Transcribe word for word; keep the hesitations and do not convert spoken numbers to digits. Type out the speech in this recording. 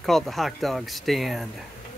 Called the hot dog stand.